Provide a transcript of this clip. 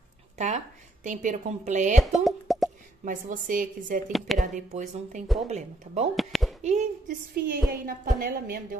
Tá? Tempero completo, mas se você quiser temperar depois, não tem problema, tá bom? E desfiei aí na panela mesmo, dei.